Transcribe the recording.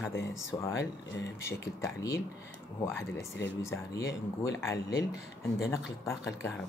هذا السؤال بشكل تعليل، وهو أحد الأسئلة الوزارية. نقول علل: عند نقل الطاقة الكهربائية.